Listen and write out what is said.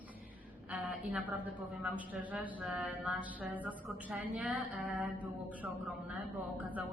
I naprawdę powiem Wam szczerze, że nasze zaskoczenie było przeogromne, bo okazało